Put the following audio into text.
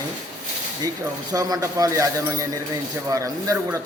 దీక్ష ఉత్సవ మంటపాలు యాజమాన్యం నిర్వహించే వారందరూ కూడా.